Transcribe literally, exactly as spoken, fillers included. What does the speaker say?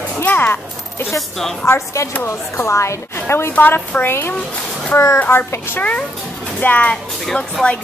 Yeah, it's just, just our schedules collide. And we bought a frame for our picture that looks like.